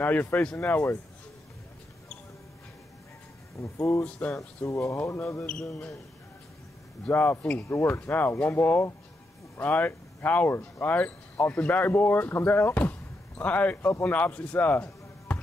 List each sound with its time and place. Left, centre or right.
0.0 s speech: left
3.5 s speech: left
4.0 s speech: left
4.6 s speech: left
5.5 s speech: centre
7.1 s speech: left
7.6 s speech: left